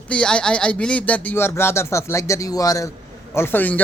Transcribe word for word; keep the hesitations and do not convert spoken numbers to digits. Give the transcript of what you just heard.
I, I, I believe that you are brothers, us like that you are also enjoy.